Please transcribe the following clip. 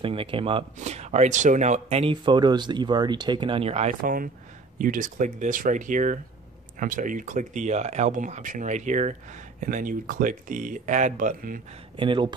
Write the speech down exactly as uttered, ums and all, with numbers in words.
Thing that came up. All right, so now any photos that you've already taken on your iPhone, you just click this right here. I'm sorry, you'd click the uh, album option right here, and then you would click the add button, and it'll